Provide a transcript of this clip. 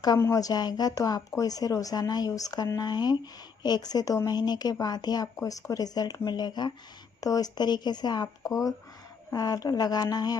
कम हो जाएगा। तो आपको इसे रोज़ाना यूज़ करना है। 1 से 2 महीने के बाद ही आपको इसको रिज़ल्ट मिलेगा। तो इस तरीके से आपको लगाना है।